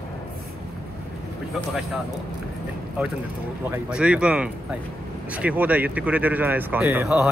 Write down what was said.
若い人、青いチャンネルと若い。随分好き放題言ってくれてるじゃないですか、あんた。